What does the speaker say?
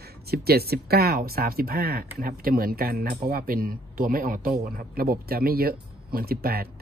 17 19 35 นะครับ จะเหมือนกันนะครับ เพราะว่าเป็นตัวไม่ออโต้นะครับ ระบบจะไม่เยอะเหมือน 18